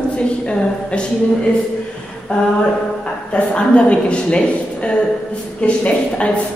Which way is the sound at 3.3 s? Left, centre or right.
Left.